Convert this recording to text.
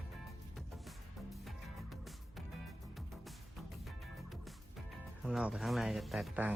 ข้างนอกกับข้างในจะแตกต่าง